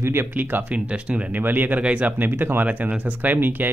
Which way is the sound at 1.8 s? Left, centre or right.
Right.